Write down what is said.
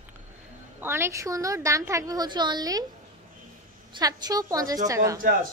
অনেক সুন্দর, দাম থাকবে হচ্ছে অনলি 750 টাকা।